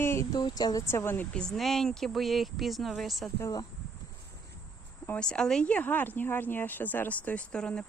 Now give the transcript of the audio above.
Йдуть, але це вони пізненькі, бо я їх пізно висадила. Ось, але є гарні, гарні, я ще зараз з тої сторони.